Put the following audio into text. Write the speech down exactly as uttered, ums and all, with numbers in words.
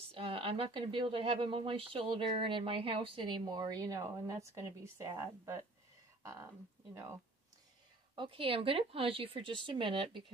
Uh, I'm not gonna be able to have him on my shoulder and in my house anymore, you know, and that's gonna be sad, but, um, you know. Okay, I'm gonna pause you for just a minute because